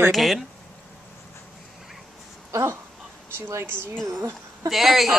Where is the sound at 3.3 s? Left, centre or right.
Right.